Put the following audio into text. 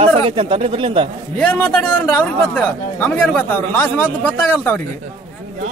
ಆಗೈತೆ ಅಂತನ್ರಿ ಇದ್ರಲಿಂದ. ಏನ್ ಮಾತಾಡಿದ್ರನ್ರಿ ಅವ್ರಿಗೆ ಗೊತ್ತ, ನಮ್ಗೇನ್ ಗೊತ್ತ? ಅವ್ರು ಲಾಸ್ ಮಾತು ಗೊತ್ತಾಗಲ್ತ ಅವ್ರಿಗೆ.